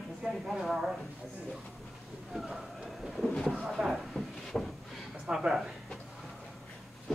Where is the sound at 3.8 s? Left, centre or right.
Centre.